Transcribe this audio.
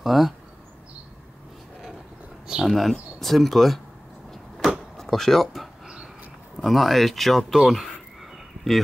There. And then simply push it up, and that is job done. You